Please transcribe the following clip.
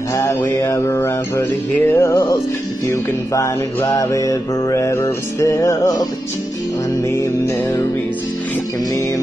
Highway, I run for the hills. If you can find a drive it forever still. But you and me memories, give me.